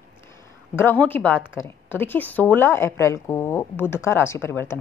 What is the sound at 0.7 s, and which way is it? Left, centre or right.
A woman's voice, centre.